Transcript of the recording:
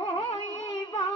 হইবা।